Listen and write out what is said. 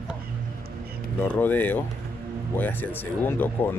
Lo rodeo, voy hacia el segundo cono.